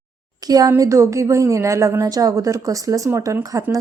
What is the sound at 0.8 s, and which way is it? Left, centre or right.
Speech, right.